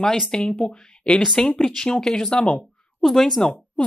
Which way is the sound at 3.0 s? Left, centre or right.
Centre.